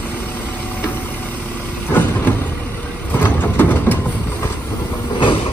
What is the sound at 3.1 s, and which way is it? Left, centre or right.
Train, left.